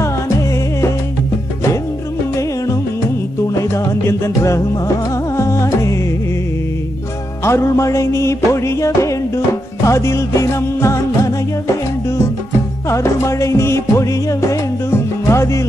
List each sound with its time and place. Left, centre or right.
3.4 s music: left
7.4 s music: left
12.9 s music: left